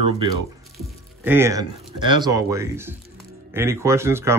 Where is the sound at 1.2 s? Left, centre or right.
Centre.